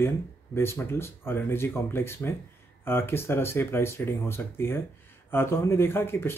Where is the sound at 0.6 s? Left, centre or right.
Left.